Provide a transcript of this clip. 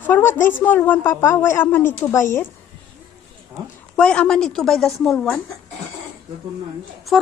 For what the small one, Papa? Why Ama need to buy it? Huh? Why Ama need to buy the small one? That one nice. For